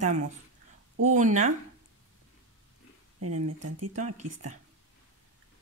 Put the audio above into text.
Estamos una, espérenme tantito, aquí está.